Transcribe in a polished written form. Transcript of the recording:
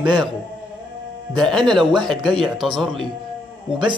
دماغه. ده أنا لو واحد جاي اعتذر لي وبس.